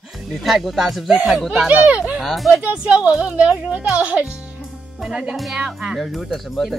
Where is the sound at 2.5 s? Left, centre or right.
Right.